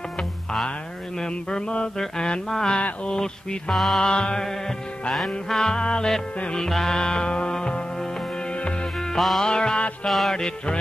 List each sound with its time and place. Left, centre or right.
1.2 s music: left
3.7 s music: centre
4.0 s music: left
5.1 s music: centre
5.6 s music: left
9.1 s music: centre
9.4 s music: centre
10.0 s music: centre
10.3 s music: centre